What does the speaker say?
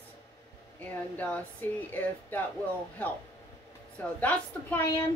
and see if that will help. So that's the plan.